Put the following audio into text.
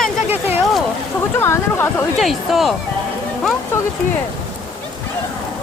앉아 계세요. 저거 좀 안으로 가서 의자 있어. 어? 저기 뒤에.